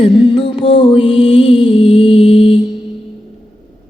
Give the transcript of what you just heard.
പോയി.